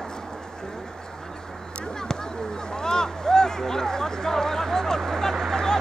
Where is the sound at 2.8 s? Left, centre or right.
Left.